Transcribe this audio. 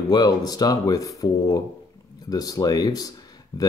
Well to start with for the sleeves.